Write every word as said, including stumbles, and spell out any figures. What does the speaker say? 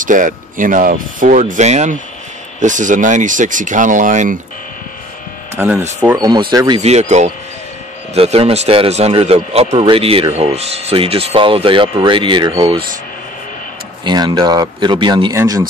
Thermostat in a Ford van. This is a ninety-six Econoline, and in this Ford, almost every vehicle, the thermostat is under the upper radiator hose. So you just follow the upper radiator hose, and uh, it'll be on the engine.